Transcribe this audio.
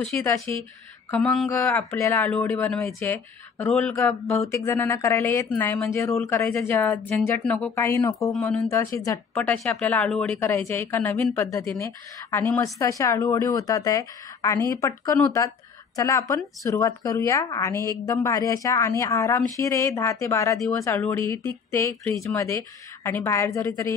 खुशीत अशी खमंग आपल्याला आलूवडी बनवायची आहे. रोल बहुतेक जणांना करायला येत नाही, म्हणजे रोल करायचं झंझट नको, काही नको, म्हणून तर अशी झटपट अशी आपल्याला आलूवडी करायची आहे एका नवीन पद्धतीने आणि मस्त अशा आलूवडी होतात आहे आणि पटकन होतात. चला आपण सुरुवात करूया आणि एकदम भारी अशा आणि आरामशीर आहे 10 ते 12 दिवस आलूवडी ही टिकते फ्रीजमध्ये आणि बाहेर जरी तरी.